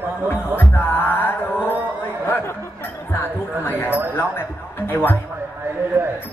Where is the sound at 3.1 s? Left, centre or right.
Left.